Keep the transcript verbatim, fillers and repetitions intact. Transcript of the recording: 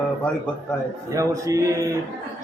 भाविक भक्त आहेत? यावर्षी.